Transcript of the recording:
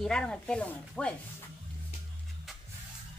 Tiraron el pelo en el pueblo.